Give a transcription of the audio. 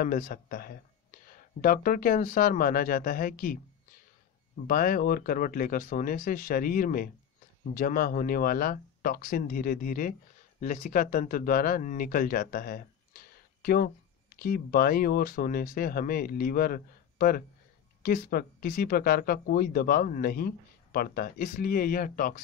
मिल सकता है। डॉक्टर के अनुसार माना जाता है कि बाएं ओर करवट लेकर सोने से शरीर में जमा होने वाला टॉक्सिन धीरे धीरे लसिका तंत्र द्वारा निकल जाता है, क्योंकि बाईं ओर सोने से हमें लीवर पर किसी प्रकार का कोई दबाव नहीं पड़ता, इसलिए यह टॉक्सिन।